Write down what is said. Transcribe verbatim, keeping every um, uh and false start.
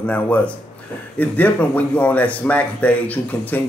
Now was it? It's different when you're on that smack stage who continue.